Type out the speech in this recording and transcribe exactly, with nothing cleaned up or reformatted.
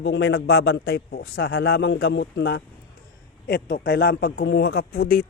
May nagbabantay po sa halamang gamot na ito. Kailangan pag kumuha ka po dito.